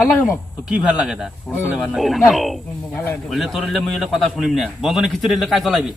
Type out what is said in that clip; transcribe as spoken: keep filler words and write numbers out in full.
ভাল লাগে মোক। তো কি ভাল লাগে তা? টোটো চলে ভাল লাগে না? না, ভাল লাগে। বললে তোর এলে মুই এলে কথা শুনিম না, বন্ধনে খিচুড়ি এলে কাজ চলাইবি।